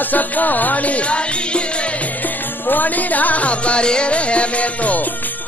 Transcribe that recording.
पानी पानी रा भरे रे मैं तो।